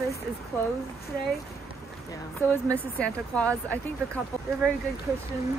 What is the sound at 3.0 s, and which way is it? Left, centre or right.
Speech, centre.